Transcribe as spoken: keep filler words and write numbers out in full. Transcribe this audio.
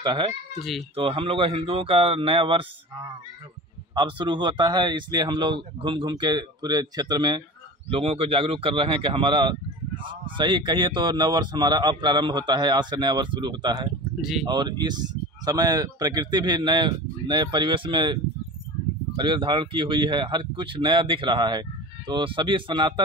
है। जी। तो हम लोग हिंदुओं का नया वर्ष अब शुरू होता है, इसलिए हम लोग घूम घूम के पूरे क्षेत्र में लोगों को जागरूक कर रहे हैं कि हमारा सही कहिए तो नव वर्ष हमारा अब प्रारंभ होता है, आज से नया वर्ष शुरू होता है। जी। और इस समय प्रकृति भी नए नए परिवेश में परिवेश धारण की हुई है, हर कुछ नया दिख रहा है। तो सभी सनातन।